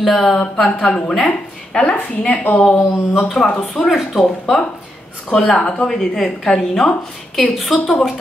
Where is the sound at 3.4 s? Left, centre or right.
Centre.